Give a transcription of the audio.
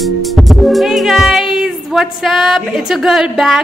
Hey guys, what's up? It's a girl back.